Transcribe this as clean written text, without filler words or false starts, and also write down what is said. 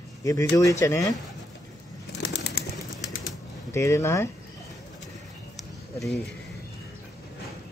ये भिगे हुए चने हैं, दे देना है। अरे।